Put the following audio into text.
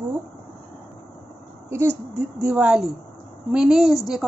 Book. It is Diwali. Mini is decorated.